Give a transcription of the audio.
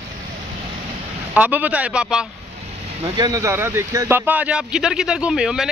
अब बताए पापा। मैं क्या नज़ारा देखा? पापा, आज आप किधर किधर घूमे हो? मैंने।